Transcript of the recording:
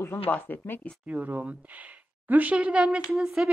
Uzun bahsetmek istiyorum. Gülşehri denmesinin sebebi